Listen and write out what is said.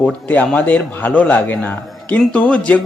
করতে আমাদের ভালো লাগে না, কিন্তু যে।